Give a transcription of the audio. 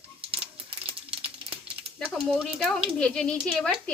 দেখো মৌরিটাও আমি ভেজে নিয়েছি। এবার